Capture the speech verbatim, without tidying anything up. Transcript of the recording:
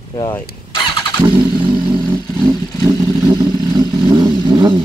Rồi.